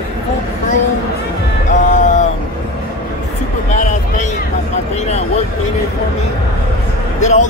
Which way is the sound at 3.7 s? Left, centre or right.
Left.